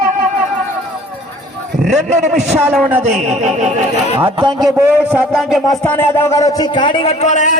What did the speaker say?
2 నిమిషాలు ఉన్నది. అద్దంకి బోల్స్ అద్దంకి మస్తాన్ యాదవ్ గారు వచ్చి కాడి కట్టుకోవాలి.